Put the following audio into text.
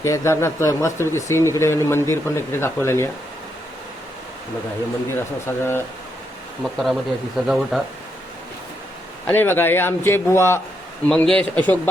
केदारनाथ मस्तपैकी सीन इकडे आणि मंदिर पण इकडे दाखवलेली आहे. बघा, हे मंदिर असं सगळं मकरामध्ये अशी सजावट आहे. आणि बघा, हे आमचे बुवा मंगेश अशोक.